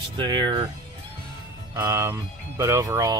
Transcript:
There. But overall,